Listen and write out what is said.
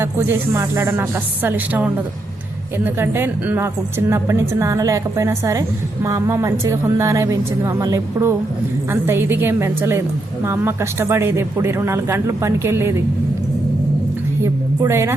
తక్కువ చేసి మాట్లాడడం నాకు అస్సలు ఇష్టం ఉండదు. ఎందుకంటే నాకు చిన్నప్పటి నుంచి నాన్న లేకపోయినా సరే మా అమ్మ మంచిగా హుందానే పెంచింది మమ్మల్ని. ఎప్పుడూ అంత ఇదిగేం పెంచలేదు. మా అమ్మ కష్టపడేది, ఎప్పుడు 24 గంటలు పనికి వెళ్ళేది. ఎప్పుడైనా.